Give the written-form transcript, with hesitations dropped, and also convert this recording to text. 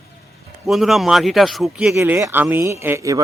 বন্ধুরা, মাটিটা শুকিয়ে গেলে আমি এবার